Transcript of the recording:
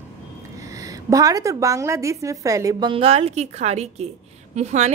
भारत और बांग्लादेश में फैले बंगाल की खाड़ी के मुहाने।